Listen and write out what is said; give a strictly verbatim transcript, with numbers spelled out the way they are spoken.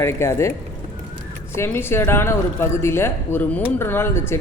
கிடைக்காது. செமி ஷேடான ஒரு பகுதியில் ஒரு மூன்று நாள் இந்த செடி.